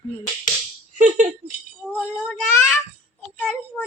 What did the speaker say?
বন্ধুরা, এখন।